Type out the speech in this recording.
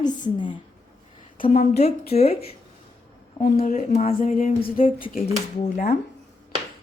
Hangisini? Tamam, döktük. Onları, malzemelerimizi döktük Eliz Buğlem.